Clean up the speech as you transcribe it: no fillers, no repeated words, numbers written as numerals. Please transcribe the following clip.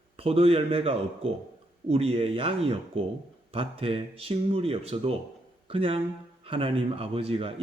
포도 열매가 없고 우리의 양이 없고 밭에 식물이 없어도 그냥 하나님 아버지가.